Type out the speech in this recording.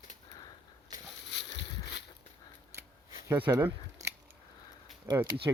Keselim. Evet, içe.